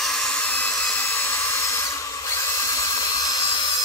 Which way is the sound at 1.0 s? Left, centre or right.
Left.